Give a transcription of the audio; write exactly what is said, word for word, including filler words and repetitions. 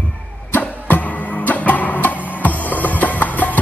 (no speech)